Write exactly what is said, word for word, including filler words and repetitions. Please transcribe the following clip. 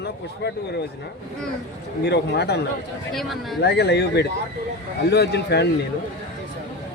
Pushpa two రోజున మీరు ఒక మాట అన్నారు. ఏమన్నా? ఇలాగే లైవ్ పెడితే అల్లు అర్జున్ ఫ్యాన్ నేను.